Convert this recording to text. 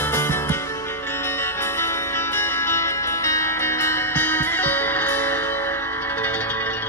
(no speech)